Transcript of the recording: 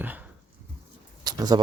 Zobacz.